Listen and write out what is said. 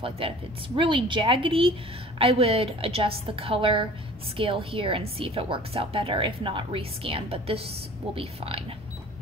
Like that. If it's really jaggedy, I would adjust the color scale here and see if it works out better. If not, rescan, but this will be fine.